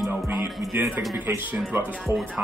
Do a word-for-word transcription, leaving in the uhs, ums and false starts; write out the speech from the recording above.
You know, we, we didn't take a vacation throughout this whole time.